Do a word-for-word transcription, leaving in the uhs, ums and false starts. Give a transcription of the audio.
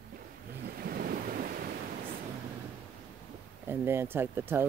And then tuck the toes.